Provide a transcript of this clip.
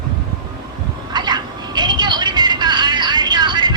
അല്ല, എനിക്ക് ഒരു നേരത്തെ അരി ആഹാരം.